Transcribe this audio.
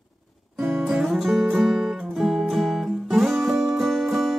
(no speech)